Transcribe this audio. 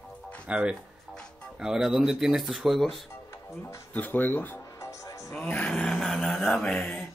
A ver, ahora, ¿dónde tienes tus juegos? ¿Tus juegos? No, no, no, no, ve.